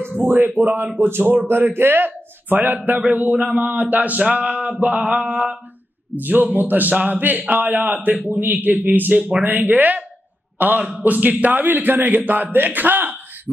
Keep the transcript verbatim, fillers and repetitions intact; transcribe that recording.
पूरे कुरान को छोड़ करके फयत्तबिऊना मा तशाबहा, जो मुतशाबे आयात उन्हीं के पीछे पड़ेंगे और उसकी तावील करेंगे। कहा देखा।